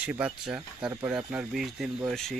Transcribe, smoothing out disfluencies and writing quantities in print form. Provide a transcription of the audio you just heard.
বাচ্চা, তারপরে আপনার 20 দিন বয়সী।